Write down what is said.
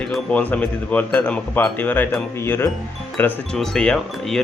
പോകുന്ന സമയത്ത് ഇതുപോലത്തെ നമുക്ക് പാർട്ടി വെയർ ആയിട്ട് നമുക്ക് ഈ ഒരു ഡ്രസ്സ് ചൂസ് ചെയ്യാം. ഈ.